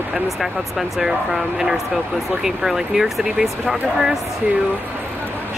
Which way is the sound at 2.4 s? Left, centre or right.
Centre.